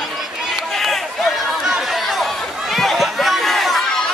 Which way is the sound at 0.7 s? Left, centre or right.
Centre.